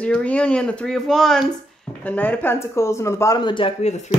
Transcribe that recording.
Your reunion, the Three of Wands, the Knight of Pentacles, and on the bottom of the deck we have the Three